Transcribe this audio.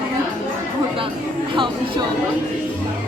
Buradan almış oldum.